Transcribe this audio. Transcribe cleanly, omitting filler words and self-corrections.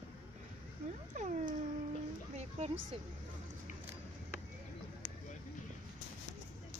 Bıyıklarını seviyorum.